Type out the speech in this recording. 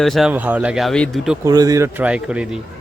বেশ আমার ভালো লাগে। আমি দুটো কোনোদিনও ট্রাই করিনি।